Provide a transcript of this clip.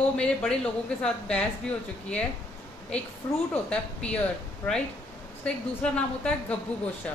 वो मेरे बड़े लोगों के साथ बहस भी हो चुकी है। एक फ्रूट होता है पियर, राइट, उसका एक दूसरा नाम होता है गब्बू गोशा।